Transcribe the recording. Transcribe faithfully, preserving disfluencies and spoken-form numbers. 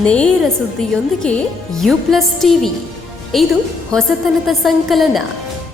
ನೇರ ಸುದ್ದಿಯೊಂದಿಗೆ you plus TV, ಇದು ಹೊಸತನದ ಸಂಕಲನ.